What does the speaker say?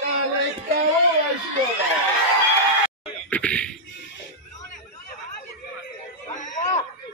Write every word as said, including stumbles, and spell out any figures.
Le clavó a izquierda.